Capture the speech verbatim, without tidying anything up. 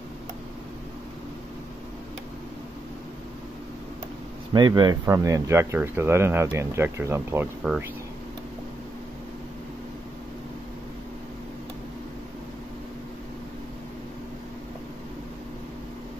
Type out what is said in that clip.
This may be from the injectors, because I didn't have the injectors unplugged first.